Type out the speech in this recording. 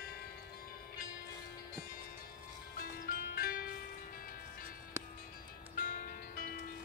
(no speech)